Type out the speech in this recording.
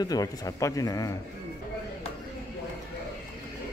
왜 이렇게 잘 빠지네.